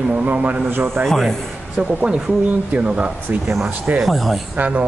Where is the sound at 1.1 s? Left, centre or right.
Centre.